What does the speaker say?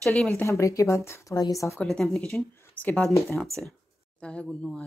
चलिए मिलते हैं ब्रेक के बाद, थोड़ा ये साफ़ कर लेते हैं अपनी किचन, उसके बाद मिलते हैं आपसे। है गुन्नू।